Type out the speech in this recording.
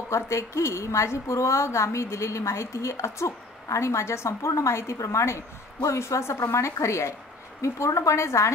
करते की माझी पूर्वगामी दिलेली माहिती ही अचूक आणि माझ्या संपूर्ण माहितीप्रमाणे व विश्वासाप्रमाणे खरी आहे. मी पूर्णपणे जाणे.